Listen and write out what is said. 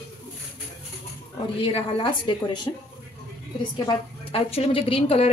और ये रहा लास्ट डेकोरेशन। फिर इसके बाद एक्चुअली मुझे ग्रीन कलर।